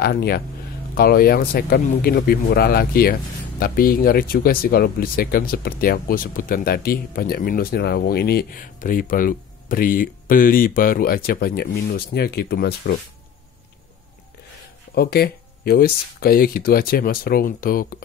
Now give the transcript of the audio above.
Ya. Kalau yang second mungkin lebih murah lagi ya. Tapi ngeri juga sih kalau beli second, seperti aku sebutkan tadi, banyak minusnya lah. Wong ini beli baru aja banyak minusnya gitu Mas Bro. Oke, ya wis kayak gitu aja Mas Bro untuk.